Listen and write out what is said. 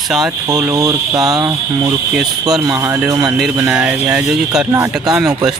7 floor का मुरुडेश्वर महादेव मंदिर बनाया गया है जो कि कर्नाटका में उपस्थित।